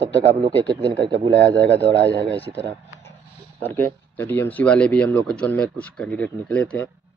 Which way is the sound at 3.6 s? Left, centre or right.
Centre.